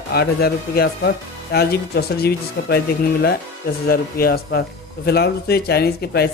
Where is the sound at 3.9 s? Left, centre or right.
Left.